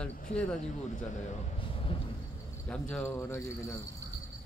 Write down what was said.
피해 다니고 그러잖아요. 얌전하게 그냥.